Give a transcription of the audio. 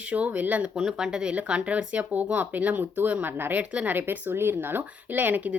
Show வெளில அந்த பொண்ணு பண்ணுறது வெளில கான்ட்ரவர்சியாக போகும் அப்படின்லாம் முத்து நிறைய இடத்துல நிறைய பேர் சொல்லியிருந்தாலும், இல்லை எனக்கு இது.